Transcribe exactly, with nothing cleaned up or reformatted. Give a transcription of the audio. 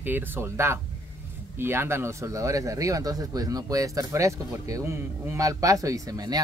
Que ir soldado. Y andan los soldadores arriba, entonces pues no puede estar fresco porque un, un mal paso y se menea.